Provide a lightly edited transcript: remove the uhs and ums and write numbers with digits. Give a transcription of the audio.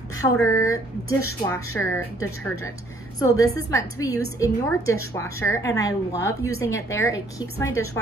Powder dishwasher detergent. So this is meant to be used in your dishwasher, and I love using it there. It keeps my dishwasher